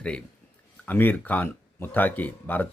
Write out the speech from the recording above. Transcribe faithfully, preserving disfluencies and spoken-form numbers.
Aamir Khan Muttaqi Bharat.